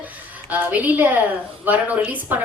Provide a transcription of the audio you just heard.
வெளியில வரணும், ரிலீஸ் பண்ண.